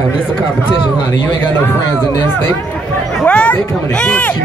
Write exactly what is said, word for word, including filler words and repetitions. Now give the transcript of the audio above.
This is a competition, honey. You ain't got no friends in this. They, Work they coming against you.